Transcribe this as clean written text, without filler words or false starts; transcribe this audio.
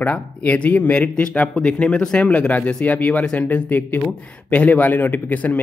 पड़ा। ये जी merit list आपको देखने में तो सेम लग रहा है, जैसे आप ये वाले सेंटेंस देखते हो पहले वाले नोटिफिकेशन में।